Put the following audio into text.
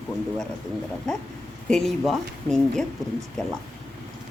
கொண்டு வர்றதுங்கிறத தெளிவாக நீங்கள் புரிஞ்சிக்கலாம்.